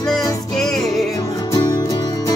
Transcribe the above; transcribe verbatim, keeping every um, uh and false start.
Game.